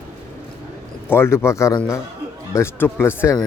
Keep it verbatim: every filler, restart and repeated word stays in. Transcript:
Quality ప్రకారంగా best plus.